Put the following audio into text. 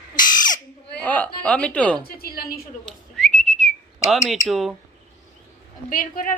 ও ও me too. চিল্লানি শুরু করছে। ও me too. বের করে।